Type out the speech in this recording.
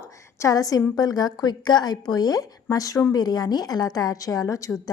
చాలా సింపుల్గా క్విక్గా అయిపోయే మష్రూమ్ బిర్యానీ ఎలా తయారు చేయాలో చూద్దాం.